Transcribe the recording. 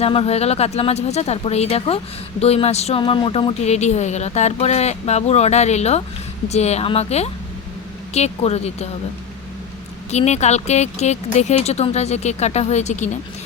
আমার হয়ে গেল কাতলা মাছ ভাজা। তারপরে এই দেখো দই মাছটাও আমার মোটামুটি রেডি হয়ে গেল। তারপরে বাবুর অর্ডার এলো যে আমাকে কেক করে দিতে হবে। কিনে কালকে কেক দেখেইছো তোমরা যে কেক কাটা হয়েছে কিনে।